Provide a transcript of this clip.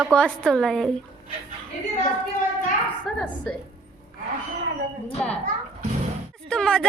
વસ્તુ લઈ આવી. સરસ છે. તો મજા.